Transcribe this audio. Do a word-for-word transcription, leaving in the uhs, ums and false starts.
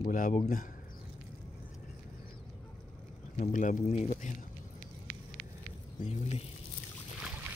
Bulabog na. Nabulabog na iba. Ayan. May huli.